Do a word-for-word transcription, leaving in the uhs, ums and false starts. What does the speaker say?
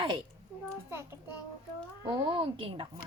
ดูใส่กระแตงด้วย โอ้เก่งดอกไม้